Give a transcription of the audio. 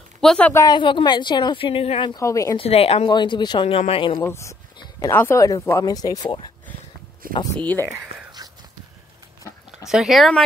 What's up, guys? Welcome back to the channel. If you're new here, I'm Colbi, and today I'm going to be showing y'all my animals. And also, it is Vlogmas Day 4. I'll see you there. So here are my